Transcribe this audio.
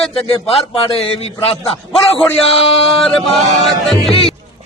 ચગે પાર પાડે એવી પ્રાર્થના. બોલો ખોડિયાર માત કી.